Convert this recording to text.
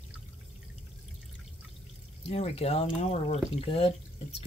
There we go. Now we're working good. It's